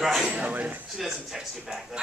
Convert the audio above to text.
Right. She doesn't text you back.